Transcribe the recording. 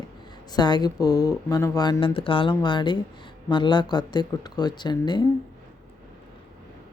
సాగిపోవు. మనం వాడినంత కాలం వాడి మరలా కొత్తవి కుట్టుకోవచ్చండి.